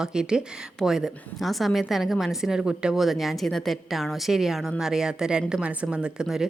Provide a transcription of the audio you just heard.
ആക്കിയിട്ട് പോയത്. ആ സമയത്ത് എനിക്ക് മനസ്സിനൊരു കുറ്റബോധം, ഞാൻ ചെയ്യുന്ന തെറ്റാണോ ശരിയാണോ എന്നറിയാത്ത രണ്ട് മനസ്സും നിൽക്കുന്നൊരു.